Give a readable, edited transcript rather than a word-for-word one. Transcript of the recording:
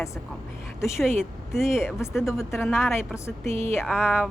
Песиком. То що її ти вести до ветеринара і просити?